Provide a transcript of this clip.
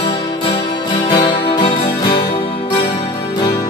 (no speech)